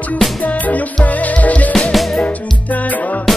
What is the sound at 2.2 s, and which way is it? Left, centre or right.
Music, left.